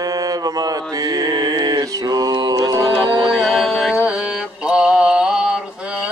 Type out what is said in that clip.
Πνεύματί σου. Δέσποτα.